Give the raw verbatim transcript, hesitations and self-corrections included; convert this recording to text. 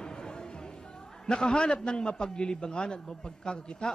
Nakahanap ng mapaglilibangan at mapagkakakitaan.